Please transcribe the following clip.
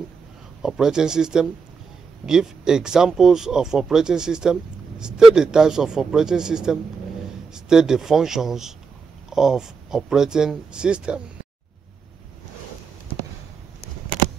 Operating system. Give examples of operating system. State the types of operating system. State the functions of operating system.